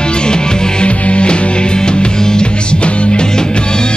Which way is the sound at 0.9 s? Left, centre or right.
Left.